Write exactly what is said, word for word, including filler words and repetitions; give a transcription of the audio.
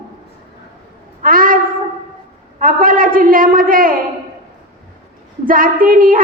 आज अकोला जिल्ह्यामध्ये जातीनिहाय.